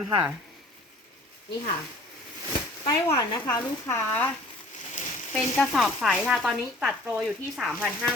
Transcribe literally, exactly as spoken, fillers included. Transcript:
ค่ะ นี่ค่ะ ไต้หวันนะคะ ลูกค้า เป็นกระสอบใสค่ะ ตอนนี้จัดโปรอยู่ที่ สามพันห้า